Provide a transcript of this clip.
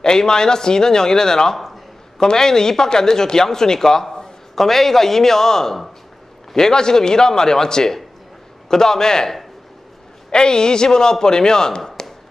A-2는 0 이래 되나? 그럼 A는 2밖에 안 되죠. 양수니까. 그럼 A가 2면 얘가 지금 2란 말이야. 맞지? 그 다음에 A 2 집어넣어 버리면.